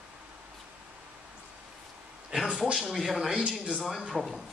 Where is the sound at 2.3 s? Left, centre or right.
Right.